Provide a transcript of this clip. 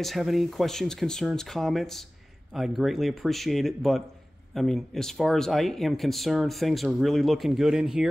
Have any questions, concerns, comments? I'd greatly appreciate it. But I mean, as far as I am concerned, things are really looking good in here.